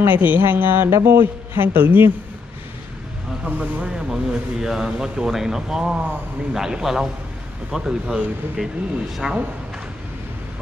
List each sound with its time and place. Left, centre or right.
0.0 s a man's voice: right
3.4 s speech: right
3.9 s speech: centre